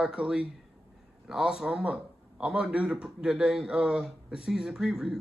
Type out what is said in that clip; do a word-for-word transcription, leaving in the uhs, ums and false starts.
And also, I'm gonna I'm gonna do the the dang uh the season preview.